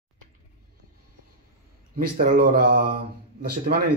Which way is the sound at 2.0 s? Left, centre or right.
Right.